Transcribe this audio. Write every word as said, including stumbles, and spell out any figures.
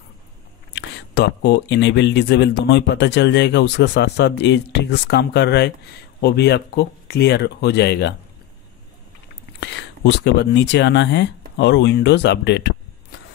तो आपको enable disable दोनों ही पता चल जाएगा। उसके साथ साथ ये ट्रिक्स काम कर रहा है वो भी आपको क्लियर हो जाएगा। उसके बाद नीचे आना है और विंडोज़ अपडेट।